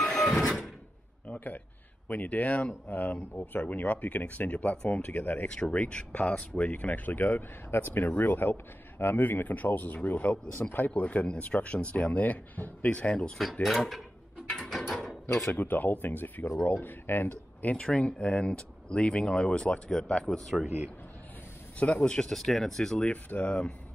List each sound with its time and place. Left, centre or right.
0.0 s a sound: centre
1.2 s a sound: left
2.0 s a man's voice: left
5.5 s a man's voice: left
12.9 s speech: left
13.4 s speech: centre
15.5 s a man's voice: left
17.8 s speech: left; by 20.6 s centre
21.7 s speech: left
22.0 s speech: centre
22.3 s speech: centre
23.0 s speech: left